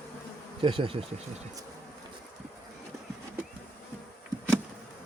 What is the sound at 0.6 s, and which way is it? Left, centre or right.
Speech, right.